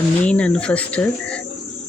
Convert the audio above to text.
ಮೀನನ್ನು ಫಸ್ಟ್.